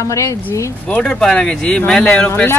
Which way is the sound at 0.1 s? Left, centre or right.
Left.